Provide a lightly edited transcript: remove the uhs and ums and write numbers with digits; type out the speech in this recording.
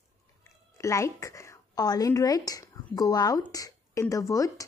Like All in Red, Go Out, In the Wood,